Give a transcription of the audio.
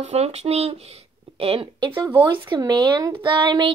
Functioning. It's a voice command that I made.